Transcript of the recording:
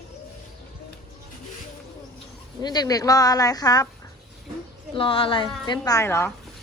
นี่เด็กๆรออะไรครับ รออะไรเป็นไปเหรอ?